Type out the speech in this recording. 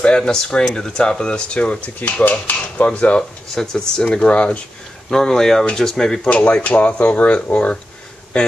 Adding a screen to the top of this too to keep bugs out since it's in the garage. Normally I would just maybe put a light cloth over it, or.